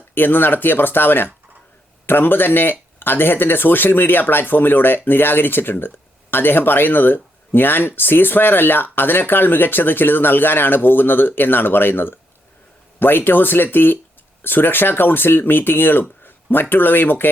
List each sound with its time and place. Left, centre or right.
0.1 s speech: left